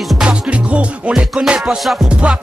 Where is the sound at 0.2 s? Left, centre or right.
Centre.